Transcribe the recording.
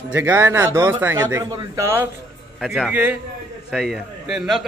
جگہ ہے نا، دوست آئیں گے دیکھ۔ نمبر 49۔ اچھا۔ صحیح ہے۔ تے